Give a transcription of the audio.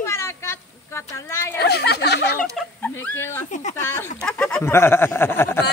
Para Catalaya, yo me quedo asustada.